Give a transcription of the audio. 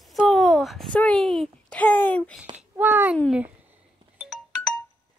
4, 3, 2, 1.